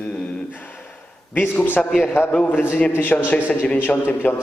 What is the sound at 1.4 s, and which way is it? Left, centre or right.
A man's voice, left.